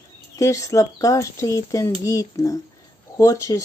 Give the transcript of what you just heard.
Ти ж слабка ще й тендітна, хочеш.